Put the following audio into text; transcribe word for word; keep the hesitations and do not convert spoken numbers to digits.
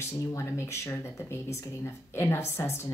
You want to make sure that the baby's getting enough, enough sustenance.